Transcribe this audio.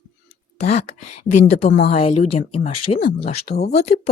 Так, він допомагає людям і машинам влаштовувати.